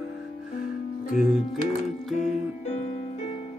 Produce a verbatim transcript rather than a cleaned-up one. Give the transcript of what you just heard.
Cái cái cái.